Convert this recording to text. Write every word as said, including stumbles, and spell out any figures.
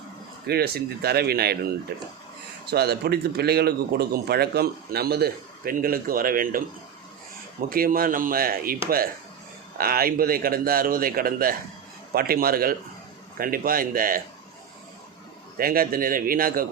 கீழே சிந்தி தர வீணாயிடும்னுட்டு. ஸோ அதை பிடித்து பிள்ளைகளுக்கு கொடுக்கும் பழக்கம் நமது பெண்களுக்கு வர வேண்டும். முக்கியமாக நம்ம இப்போ ஐம்பதை கடந்த அறுபதை கடந்த பாட்டிமார்கள் கண்டிப்பாக இந்த தேங்காய் தண்ணீரை வீணாக்க.